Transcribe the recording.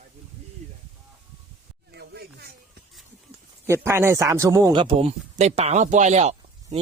เฮ็ดภายใน 3 ชั่วโมงครับผม ได้ปลามาปล่อยแล้ว